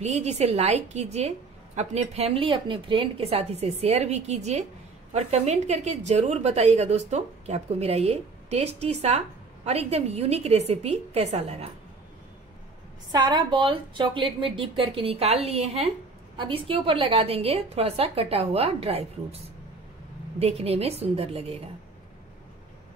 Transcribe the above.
Please इसे like कीजिए, अपने फैमिली अपने फ्रेंड के साथ इसे शेयर भी कीजिए और कमेंट करके जरूर बताइएगा दोस्तों कि आपको मेरा ये टेस्टी सा और एकदम यूनिक रेसिपी कैसा लगा। सारा बॉल चॉकलेट में डिप करके निकाल लिए हैं। अब इसके ऊपर लगा देंगे थोड़ा सा कटा हुआ ड्राई फ्रूट्स, देखने में सुंदर लगेगा।